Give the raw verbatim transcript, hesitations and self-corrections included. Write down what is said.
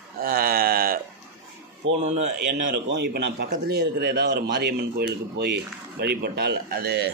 போகணுன்னு எண்ணம் இருக்கும். இப்போ நான் பக்கத்துலேயே இருக்கிற ஏதாவது ஒரு மாரியம்மன் கோயிலுக்கு போய் வழிபட்டால் அது.